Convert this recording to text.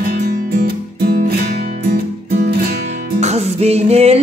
Қыз бейнелі.